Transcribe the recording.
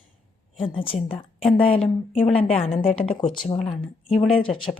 എന്ന ചിന്ത. എന്തായാലും ഇവളെന്റെ ആനന്ദേട്ടന്റെ കൊച്ചുമകളാണ്. ഇവളെ രക്ഷപ്പെടു.